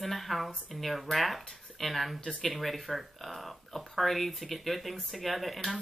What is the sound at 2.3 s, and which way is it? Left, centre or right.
Speech, centre.